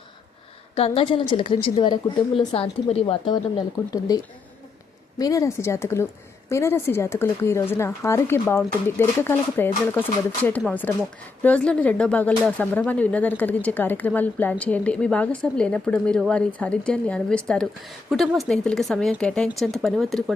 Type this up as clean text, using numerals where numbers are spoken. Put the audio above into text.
గంగాజలం చిలకరించిన ద్వారా కుటుంబంలో శాంతి మరియు వాతావరణం నెలకొంటుంది. మీనరాశి జాతకులు. మీనరాశి జాతకులకు ఈ రోజున ఆరోగ్యం బాగుంటుంది. దీర్ఘకాలిక ప్రయోజనాల కోసం పొదుపు చేయటం అవసరము. రోజులోని రెండో భాగంలో సంభ్రమాన్ని, వినోదాన్ని కలిగించే కార్యక్రమాలను ప్లాన్ చేయండి. మీ భాగస్వామి లేనప్పుడు మీరు వారి సాన్నిధ్యాన్ని అనుభవిస్తారు. కుటుంబ స్నేహితులకి సమయం కేటాయించేంత పని ఒత్తిడి కూడా.